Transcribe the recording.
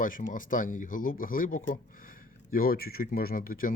Бачимо, останній глибоко, його чуть-чуть можна дотягнути.